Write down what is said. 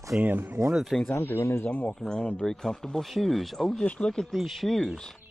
And one of the things I'm doing is I'm walking around in very comfortable shoes. Oh, just look at these shoes.